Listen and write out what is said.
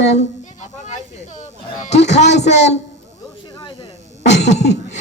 কি খাওয়াইছেন?